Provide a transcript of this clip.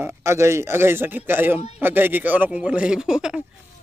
Agay, agay, sakit kayo. Agay, gikaon akong balahibo.